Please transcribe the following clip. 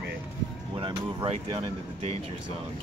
When I move right down into the danger zone.